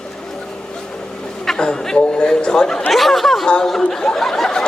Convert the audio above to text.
อ่ะงงเลยช็อตพัง